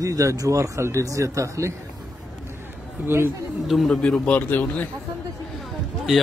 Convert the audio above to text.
دا جوار خلک ډېر زیات اخلي. ګوري دومره بیروبار دی ورنه.